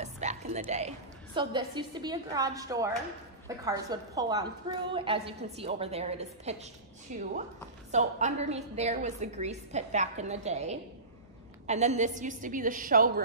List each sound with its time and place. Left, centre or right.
0.0 s a woman's voice: centre